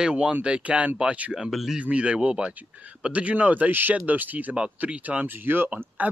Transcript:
One, they can bite you, and believe me, they will bite you. But did you know they shed those teeth about 3 times a year on